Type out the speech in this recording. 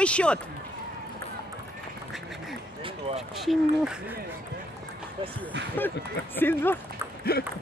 Счет? 7-2. 7-2.